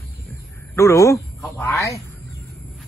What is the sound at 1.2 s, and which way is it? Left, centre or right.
Speech, centre.